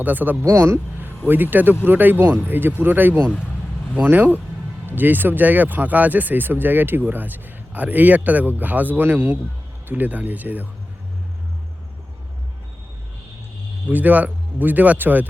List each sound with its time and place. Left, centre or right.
0.0 s speech: right
0.4 s speech: right
13.8 s speech: right